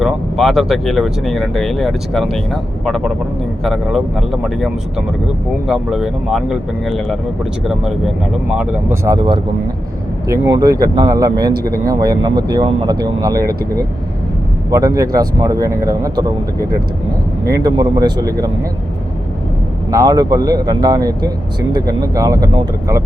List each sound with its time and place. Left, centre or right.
0.0 s speech: centre
11.5 s speech: right
11.9 s speech: centre
14.7 s speech: centre
17.4 s speech: centre
19.9 s speech: centre